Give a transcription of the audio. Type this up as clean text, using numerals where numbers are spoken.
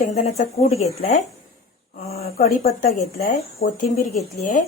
शेंगदाण्याचा कूट घेतलाय, कढीपत्ता घेतलाय, कोथिंबीर घेतली आहे.